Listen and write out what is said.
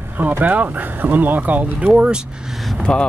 Hop out, unlock all the doors, pop.